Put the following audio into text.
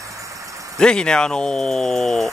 ぜひね、